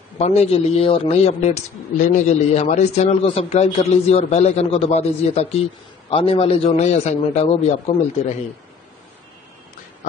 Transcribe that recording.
पाने के लिए और नई अपडेट्स लेने के लिए हमारे इस चैनल को सब्सक्राइब कर लीजिए और बेल आइकन को दबा दीजिए ताकि आने वाले जो नए असाइनमेंट है वो भी आपको मिलते रहे।